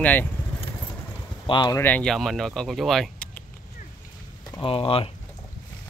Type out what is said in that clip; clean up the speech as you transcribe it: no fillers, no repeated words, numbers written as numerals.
Này. Wow, nó đang dòm mình rồi con cô chú ơi. Ôi.